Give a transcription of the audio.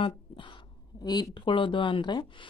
ಇಟ್ಕೊಳ್ಳೋದು ಅಂದರೆ.